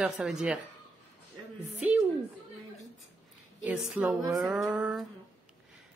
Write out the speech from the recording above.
Ça veut dire ziou. Ouais, vite. Et slower.